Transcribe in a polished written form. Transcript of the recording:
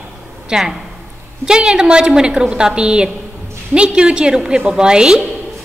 ចាអញ្ចឹងយើងទៅមើលជាមួយអ្នកគ្រូបន្តទៀតនេះគឺជារូបភាពអ្វី?